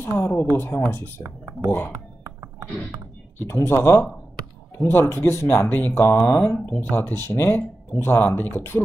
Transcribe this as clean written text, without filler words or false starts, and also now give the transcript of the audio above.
사로도 사용할 수 있어요. 뭐가? 이 동사가 동사를 두 개 쓰면 안 되니까 동사 대신에 동사가 안 되니까 to를.